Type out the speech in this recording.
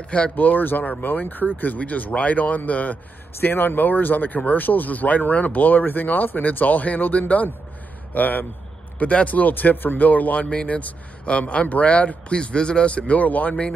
Backpack blowers on our mowing crew, because we just ride on the stand-on mowers on the commercials, just ride around and blow everything off, and it's all handled and done. But that's a little tip from Miller Lawn Maintenance. I'm Brad. Please visit us at millerlawnmaintenance.